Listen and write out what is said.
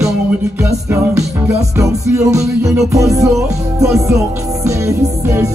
Going with the gusto, gusto. See, it really ain't no puzzle, puzzle. I said, he said.